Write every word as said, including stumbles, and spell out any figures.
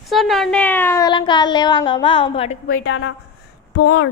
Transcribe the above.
சொன்னோடனே அதெல்லாம் காதுலயே வாங்காமல் அவன் பாட்டுக்கு போயிட்டானா. போ.